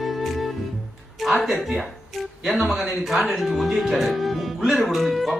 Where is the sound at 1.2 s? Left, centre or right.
Centre.